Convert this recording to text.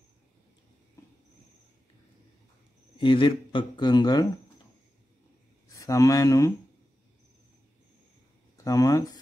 எதிர்பக்கங்கள் சமனும் கம.